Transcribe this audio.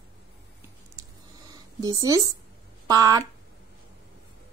This is part.